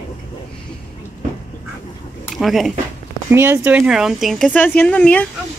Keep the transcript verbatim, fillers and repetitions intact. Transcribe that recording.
Okay. Mia's doing her own thing. ¿Qué estás haciendo, Mia?